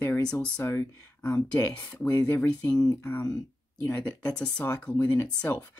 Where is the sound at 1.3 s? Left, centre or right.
Centre.